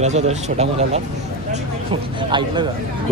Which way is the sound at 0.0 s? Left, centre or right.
Right.